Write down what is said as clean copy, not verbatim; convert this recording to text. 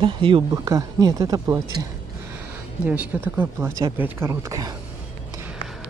Юбка. Нет, это платье. Девочка, такое платье опять короткое.